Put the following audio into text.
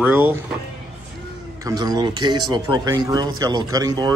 Grill comes in a little case, a little propane grill. It's got a little cutting board.